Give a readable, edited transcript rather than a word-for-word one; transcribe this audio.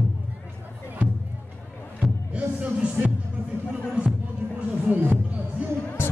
Esse é o desfile da Prefeitura Municipal de Bom Jesus. O Brasil.